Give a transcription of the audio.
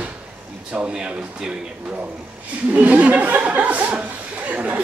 You told me I was doing it wrong. What a